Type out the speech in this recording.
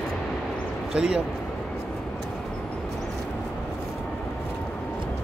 चलिए आप।